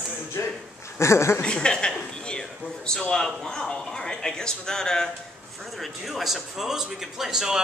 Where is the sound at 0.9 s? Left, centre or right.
Left.